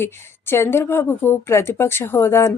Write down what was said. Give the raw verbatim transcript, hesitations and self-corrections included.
చంద్రబాబుకు ప్రతిపక్ష హోదా.